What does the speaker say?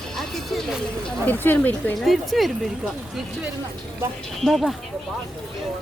തിരിച്ചു വരുമ്പോ ഇരിക്കുവാ. തിരിച്ചു വരുമ്പോ ഇരിക്കുക. ബാ ബാ.